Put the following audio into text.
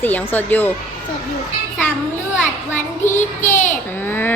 สียังสดอยู่ สดอยู่สำรวจวันที่7